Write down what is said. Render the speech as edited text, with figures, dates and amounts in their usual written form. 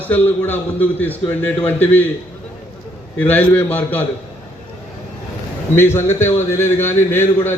ఆశలను కూడా ముందుకు తీసుకువెళ్ళేటువంటివి ఈ రైల్వే మార్గాలు. మీ సంగతి ఏమో తెలియదు కానీ నేను కూడా.